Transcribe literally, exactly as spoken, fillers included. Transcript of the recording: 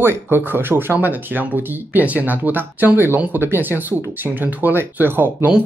位和可售商办的体量不低，变现难度大，将对龙湖的变现速度形成拖累。最后，龙。